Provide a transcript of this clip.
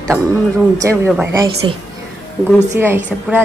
एकदम रुम चाहिँ उयो भइरहेको छ, गुम्सिरहेको छ पुरा।